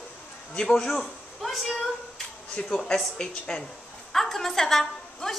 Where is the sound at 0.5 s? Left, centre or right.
Centre.